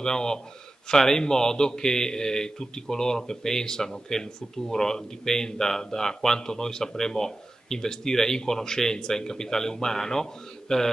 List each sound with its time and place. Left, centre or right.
0.0 s a man's voice: left